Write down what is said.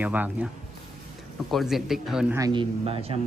Mèo Vạc nhé. Nó có diện tích hơn 2.300.